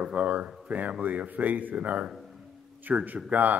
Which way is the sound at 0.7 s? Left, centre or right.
Right.